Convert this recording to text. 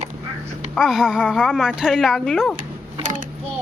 আহা হা হা, মাথায় লাগলো।